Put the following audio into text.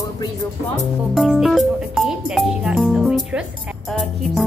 Appraisal form. So please take note again that Sheila is a waitress and keeps.